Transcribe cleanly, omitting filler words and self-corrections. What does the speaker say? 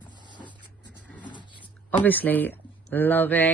Obviously, loving.